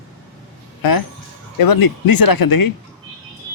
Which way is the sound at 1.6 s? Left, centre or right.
Left.